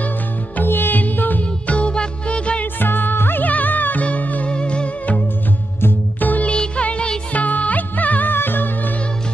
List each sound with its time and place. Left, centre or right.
0.7 s music: left
1.7 s music: left
2.6 s music: left
3.4 s music: left
4.5 s music: left
6.1 s music: left
6.4 s music: left
7.3 s music: left